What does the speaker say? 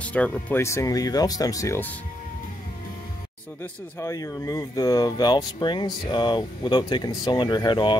Start replacing the valve stem seals. So this is how you remove the valve springs without taking the cylinder head off.